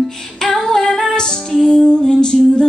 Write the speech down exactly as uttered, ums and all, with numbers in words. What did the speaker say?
And when I steal into the